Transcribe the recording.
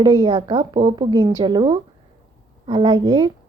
వేడయ్యాక పోపు గింజలు, అలాగే.